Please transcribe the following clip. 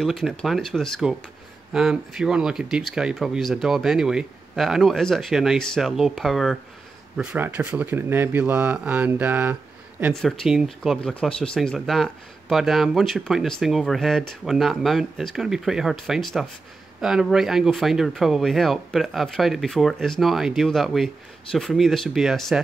Looking at planets with a scope. If you want to look at deep sky, you probably use a Dob anyway. I know it is actually a nice low power refractor for looking at nebula and M13 globular clusters, things like that. But once you're pointing this thing overhead on that mount, it's going to be pretty hard to find stuff. And a right angle finder would probably help, but I've tried it before, it's not ideal that way. So for me, this would be a